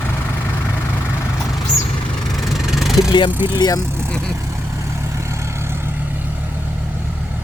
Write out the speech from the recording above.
ผิดเหลี่ยมผิดเหลี่ยม